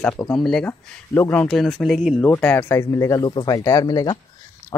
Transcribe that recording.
आपको कम मिलेगा, लो ground clearance मिलेगी, लो टायर साइज मिलेगा, low profile tyre मिलेगा। और।